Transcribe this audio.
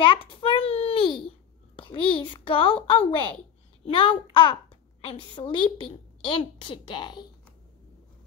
Except for me. Please go away. No up. I'm sleeping in today.